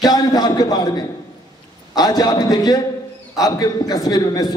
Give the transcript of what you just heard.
क्या नहीं था आपके पहाड़ में? आज आप ही देखिए, आपके कश्मीर में मैं।